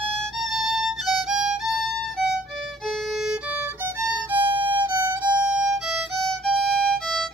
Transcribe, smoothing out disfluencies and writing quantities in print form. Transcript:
(no speech)